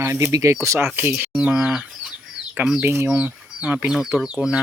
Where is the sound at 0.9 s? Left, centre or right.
Right.